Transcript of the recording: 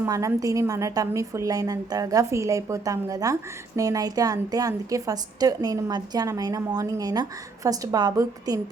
మనం తిని మన టమ్మీ ఫుల్ అయినంతగా ఫీల్ అయిపోతాం కదా. నేనైతే అంతే. అందుకే ఫస్ట్ నేను మధ్యాహ్నం అయినా మార్నింగ్ అయినా ఫస్ట్ బాబుకి.